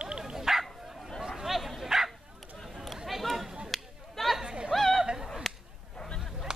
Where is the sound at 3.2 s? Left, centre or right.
Centre.